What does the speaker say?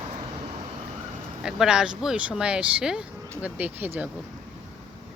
একবার আসবো এই সময়, এসে একবার দেখে যাব।